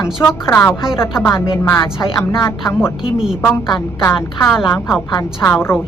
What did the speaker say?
ชั่วคราวให้รัฐบาลเมียนมาใช้อำนาจทั้งหมดที่มีป้องกันการฆ่าล้างเผ่าพันธุ์ชาวโร